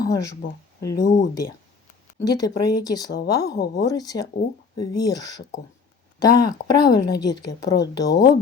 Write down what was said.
Ж бо, любі. Діти, про які слова говориться у віршику? Так, правильно, дітки, про